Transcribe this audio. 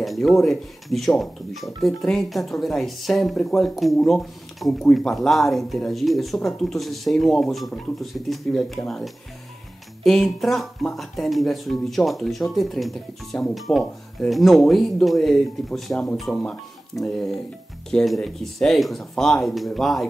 Alle ore 18, 18:30 troverai sempre qualcuno con cui parlare, interagire, soprattutto se sei nuovo, soprattutto se ti iscrivi al canale. Entra, ma attendi verso le 18, 18:30 che ci siamo un po' noi, dove ti possiamo insomma chiedere chi sei, cosa fai, dove vai.